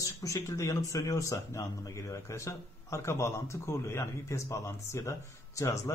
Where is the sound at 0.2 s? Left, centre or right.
Left.